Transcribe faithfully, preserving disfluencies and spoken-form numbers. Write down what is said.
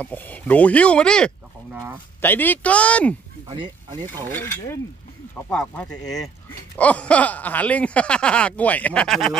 ดูหิ้วมาดิ เจ้าของนา ใจดีเกิน อันนี้อันนี้เขา เขาฝากมาให้เจเอ โอ้อาหารลิง กล้วย มอบให้เลย